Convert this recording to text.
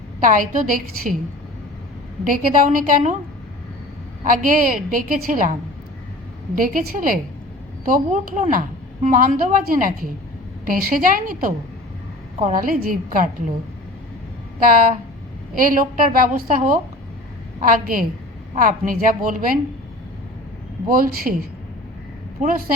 তাই তো দেখছি। ডেকে দাওনি কেন? আগে ডেকেছিলাম। ডেকেছিলে? তবু উঠল না? মামদোবাজি নাকি? টেসে যায়নি তো? করালে জিভ কাটল। তা এই লোকটার ব্যবস্থা হোক আগে, আপনি যা বলবেন। বলছি, পুরো।